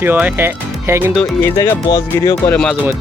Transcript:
হয়। হ্যাঁ হ্যাঁ, কিন্তু এই জায়গায় বসগিরিও করে মাঝে মধ্যে।